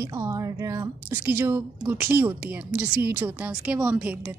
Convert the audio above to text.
और उसकी जो गुठली होती है, जो सीड्स होते हैं उसके, वो हम फेंक देते।